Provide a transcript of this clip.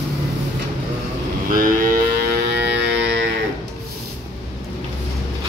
(no speech)